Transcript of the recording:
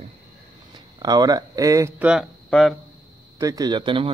Ahora esta parte que ya tenemos.